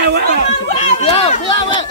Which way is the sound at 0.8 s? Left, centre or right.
Centre.